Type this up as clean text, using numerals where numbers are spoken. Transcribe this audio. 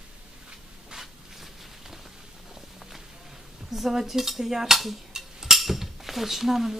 Золотистый, яркий. Толщина.